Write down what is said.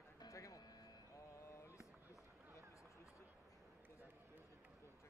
Чакай малко. Листи, листи. Листи. Чакай.